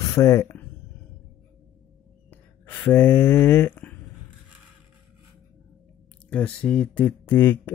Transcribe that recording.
V, V kasih titik.